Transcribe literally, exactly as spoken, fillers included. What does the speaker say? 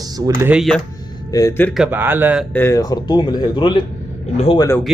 واللي هي تركب على خرطوم الهيدروليك، اللي هو لو جه.